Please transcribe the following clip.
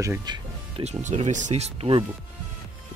Gente, 3.0 V6 Turbo.